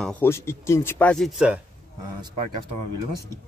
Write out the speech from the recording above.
Xo'sh, ikkinchi pozitsiya. Spark avtomobilimiz.